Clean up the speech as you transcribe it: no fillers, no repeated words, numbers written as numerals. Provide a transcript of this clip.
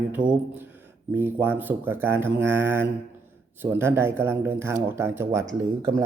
YouTube มีความสุขกับการทำงาน ส่วนท่านใดกำลังเดินทางออกต่างจังหวัดหรือกำลัง